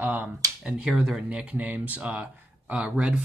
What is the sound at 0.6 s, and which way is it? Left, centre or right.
Speech, centre.